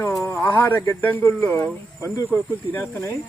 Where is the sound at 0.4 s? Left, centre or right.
Left.